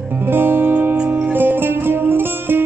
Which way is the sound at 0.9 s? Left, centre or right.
Right.